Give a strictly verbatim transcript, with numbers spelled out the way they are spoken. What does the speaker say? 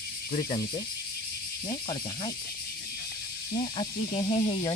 グレちゃん見て。ね、コロちゃん、はい。ね、あっち行けんへいへいよ。